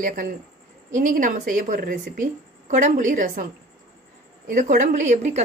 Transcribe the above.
இன்றைக்கி நம்ம செய்ய போகிற ரெசிபி கொடம்புளி ரசம். இந்த கொடம்புளி எப்படி